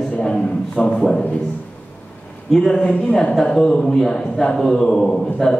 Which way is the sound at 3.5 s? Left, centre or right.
Centre.